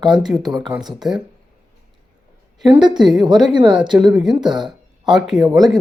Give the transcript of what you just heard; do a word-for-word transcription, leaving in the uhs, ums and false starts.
ಕಾಂತಿಯುತವಾಗಿ ಕಾಣಿಸುತ್ತೆ. ಹೆಂಡತಿ ಹೊರಗಿನ ಚೆಲುವಿಗಿಂತ ಆಕೆಯ ಒಳಗಿನ.